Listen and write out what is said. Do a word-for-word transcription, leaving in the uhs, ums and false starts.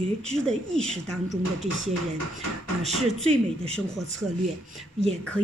觉知的意识当中的这些人，呃，是最美的生活策略，也可以。